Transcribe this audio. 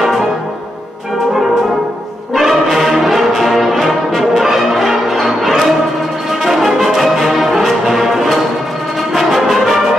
(no speech)